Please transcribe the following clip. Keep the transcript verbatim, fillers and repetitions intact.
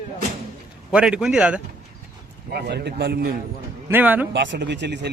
Variety कोणती दादा? व्हरायटीत मालूम नहीं. नाही मालूम. बासठ बेचली.